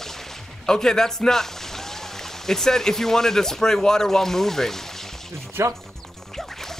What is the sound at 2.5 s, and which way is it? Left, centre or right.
Speech, centre.